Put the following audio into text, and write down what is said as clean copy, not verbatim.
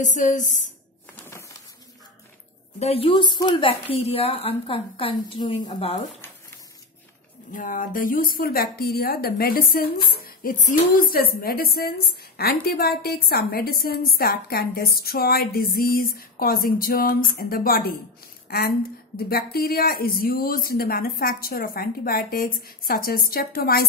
This is the useful bacteria I'm continuing about. The useful bacteria, the medicines, it's used as medicines. Antibiotics are medicines that can destroy disease causing germs in the body. And the bacteria is used in the manufacture of antibiotics such as streptomycin.